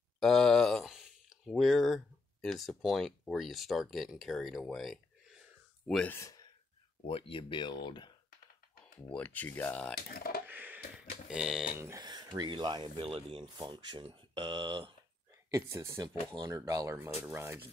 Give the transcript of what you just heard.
Where is the point where you start getting carried away with what you build, what you got, and reliability and function? It's a simple $100 motorized.